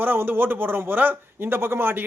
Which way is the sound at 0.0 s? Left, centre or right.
Right.